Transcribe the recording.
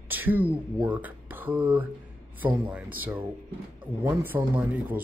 Two work per phone line. So one phone line equals